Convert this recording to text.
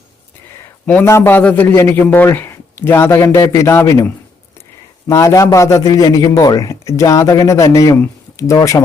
മൂന്നാം പാദത്തിൽ ജനിക്കുമ്പോൾ ജാതകന്റെ പിതാവിനും നാലാം പാദത്തിൽ ജനിക്കുമ്പോൾ ജാതകന് തന്നെയും ദോഷമാണ്.